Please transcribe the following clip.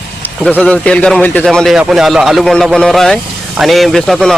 जसं जसं तेल गरम होईल, त्याच्यामध्ये आपण आलू बोंडा बनवणार आहे आणि बेसनातून.